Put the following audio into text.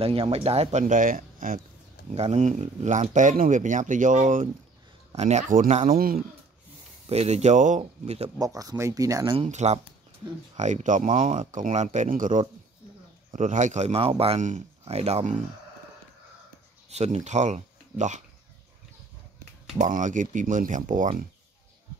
ដឹងយ៉ាងម៉េចដែរ ប៉ុន្តែកាលហ្នឹងឡានពេទ្យនោះវាប្រញាប់ទៅយកអាអ្នកគ្រោះថ្នាក់នោះ ពេលទៅយកវាទៅបុកអាក្មេងពីរនាក់ហ្នឹងស្លាប់ហើយ។ បន្ទាប់មកកងឡានពេទ្យហ្នឹងក៏រត់ហើយ ក្រោយមកបានឯកឧត្តមសុនថុលដោះបងឲ្យគេ25,000។